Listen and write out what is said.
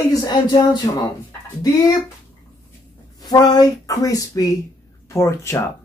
Ladies and gentlemen, deep fry crispy pork chop.